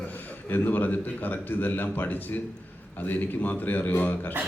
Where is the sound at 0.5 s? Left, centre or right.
Left.